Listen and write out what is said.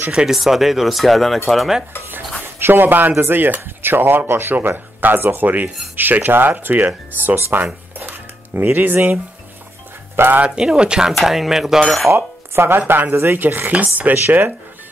خیلی ساده درست کردن کارامل. شما به اندازه 4 قاشق غذاخوری شکر توی saucepan می‌ریزیم. بعد اینو با کمترین مقدار آب، فقط به اندازه‌ای که خیس بشه.